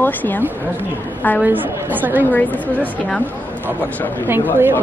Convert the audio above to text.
Colosseum. I was slightly worried this was a scam. Thankfully it